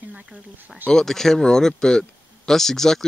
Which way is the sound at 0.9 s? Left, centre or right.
Centre.